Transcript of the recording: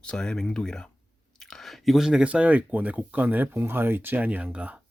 독사의 맹독이라. 이것이 내게 쌓여 있고 내 곳간에 봉하여 있지 아니한가.